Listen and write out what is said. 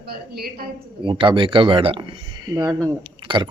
Late ಆಯ್ತು. ಊಟ ಬೇಕಾ ಬೇಡ? ಬೇಡ ನಂಗೆ. ಕರ್ಕೊಂಡು.